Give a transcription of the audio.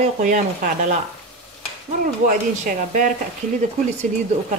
Qoyaan uu kaa dhalaa. Mar walba waa idiin sheegaa, beerka, kilida, kulli saliidda u.